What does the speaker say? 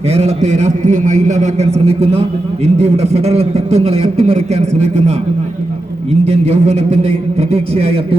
കേരളത്തെ രാഷ്ട്രീയമായി ഇല്ലാതാക്കാൻ ശ്രമിക്കുന്ന, ഇന്ത്യയുടെ ഫെഡറൽ തത്വങ്ങളെ അട്ടിമറിക്കാൻ ശ്രമിക്കുന്ന, ഇന്ത്യൻ യൗവനത്തിന്റെ പ്രതീക്ഷയായ.